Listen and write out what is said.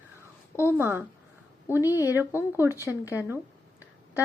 ও মা, উনি এরকম করছেন কেন?